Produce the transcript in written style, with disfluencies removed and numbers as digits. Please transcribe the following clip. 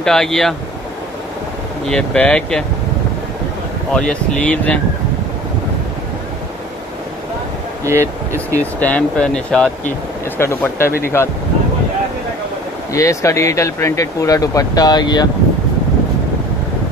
आ गया, ये बैक है और ये स्लीव्स हैं। ये इसकी स्टैम्प है निशात की। इसका दुपट्टा भी दिखा, ये इसका डिजिटल प्रिंटेड पूरा दुपट्टा आ गया।